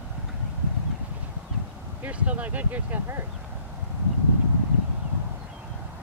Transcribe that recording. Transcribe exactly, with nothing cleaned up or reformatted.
You're still not good. Yours got hurt.